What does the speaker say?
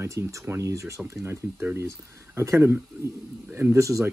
1920s or something, 1930s. I kind of, and this was like